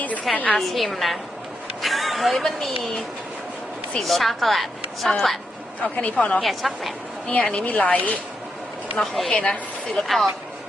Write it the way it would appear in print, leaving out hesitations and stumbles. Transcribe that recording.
You can ask him นะ เฮ้ย มันมีสี่รส Chocolate, chocolate. เอาแค่นี้พอเนาะ Yeah, chocolate. นี่ไงอันนี้มี light เนาะโอเคนะสี่รสพอ